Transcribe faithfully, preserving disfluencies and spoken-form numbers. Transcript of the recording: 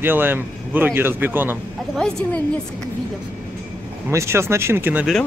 Делаем бургеры с беконом. А давай сделаем несколько видов. Мы сейчас начинки наберем.